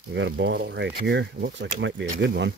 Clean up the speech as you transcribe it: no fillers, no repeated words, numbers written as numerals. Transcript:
We got a bottle right here. It looks like it might be a good one.